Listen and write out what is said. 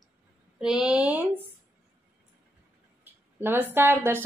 Prince. નમસ્કાર દર્શક.